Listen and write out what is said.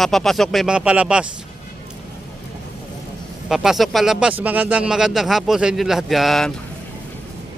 Papasok, may mga palabas. Papasok palabas, magandang magandang hapon sa inyo lahat yan.